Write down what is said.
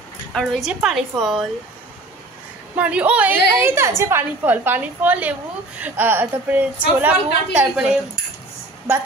আর ওই যে পানি ফল, মানে ও এখানেই তো আছে পানি ফল, পানি ফল, লেবু, তারপরে ছোলা বুট, তারপরে।